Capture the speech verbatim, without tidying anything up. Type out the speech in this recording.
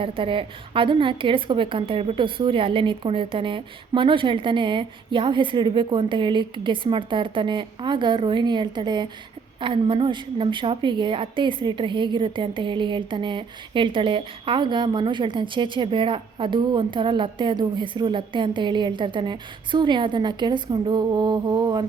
ಇರ್ತಾರೆ. ಅದನ್ನು ಕೇಳಿಸ್ಕೋಬೇಕಂತ ಹೇಳ್ಬಿಟ್ಟು ಸೂರ್ಯ ಅಲ್ಲೇ ನಿಂತ್ಕೊಂಡಿರ್ತಾನೆ. ಮನೋಜ್ ಹೇಳ್ತಾನೆ, ಯಾವ ಹೆಸರು ಇಡಬೇಕು ಅಂತ ಹೇಳಿ ಗೆಸ್ ಮಾಡ್ತಾ ಇರ್ತಾನೆ. ಆಗ ರೋಹಿಣಿ ಹೇಳ್ತಾಳೆ, ಮನೋಜ್ ನಮ್ಮ ಶಾಪಿಗೆ ಅತ್ತೆ ಹೆಸರಿಟ್ರೆ ಹೇಗಿರುತ್ತೆ ಅಂತ ಹೇಳಿ ಹೇಳ್ತಾನೆ ಹೇಳ್ತಾಳೆ. ಆಗ ಮನೋಜ್ ಹೇಳ್ತಾನೆ, ಛೇ ಛೇ ಬೇಡ, ಅದು ಒಂಥರ ಲತ್ತೆ, ಅದು ಹೆಸರು ಲತ್ತೆ ಅಂತ ಹೇಳಿ ಹೇಳ್ತಾ ಇರ್ತಾನೆ. ಸೂರ್ಯ ಅದನ್ನು ಕೇಳಿಸ್ಕೊಂಡು ಓಹೋ ಅಂತ.